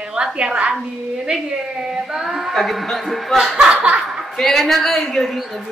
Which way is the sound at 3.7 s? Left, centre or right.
Right.